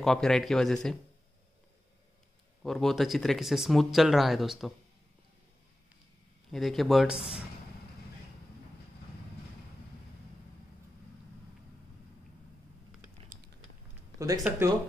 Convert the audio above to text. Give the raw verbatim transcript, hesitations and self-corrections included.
Copyright की वजह से, और बहुत अच्छी तरीके से स्मूथ चल रहा है दोस्तों। ये देखिए बर्ड्स। तो देख सकते हो।